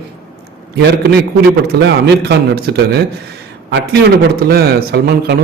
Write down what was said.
ஏற்கனவே கூலி படத்தில் அமீர் கான் நடிச்சிட்டாரு. அட்லியோட படத்தில் சல்மான் கானும்.